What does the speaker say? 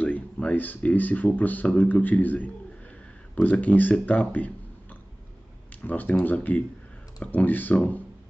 Aí, mas esse foi o processador que eu utilizei. Pois aqui em Setup, nós temos aqui a condição.